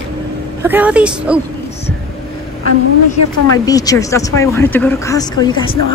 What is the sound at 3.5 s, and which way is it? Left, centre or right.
Speech, centre.